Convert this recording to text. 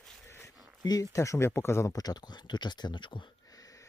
І те, що я показав на початку, ту частиночку.